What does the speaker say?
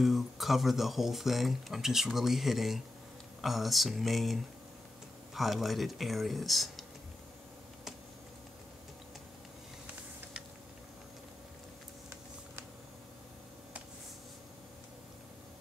To cover the whole thing, I'm just really hitting some main highlighted areas.